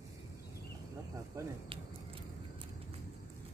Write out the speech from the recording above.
Berapa nih?